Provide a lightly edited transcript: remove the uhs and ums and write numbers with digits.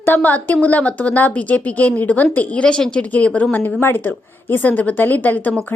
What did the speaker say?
ತಮ್ಮ ಅತ್ಯಮೂಲ್ಯ ಮತವನ್ನು ಬಿಜೆಪಿಗೆ ನೀಡುವಂತೆ ಈರೇಶ್ ಅಂಚಟಗೇರಿ ಅವರು ಮನವಿ ಮಾಡಿದರು. ಈ ಸಂದರ್ಭದಲ್ಲಿ ದಲಿತ ಮುಖಂಡ.